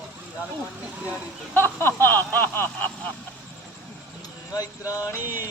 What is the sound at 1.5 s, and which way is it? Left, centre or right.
Snicker, left.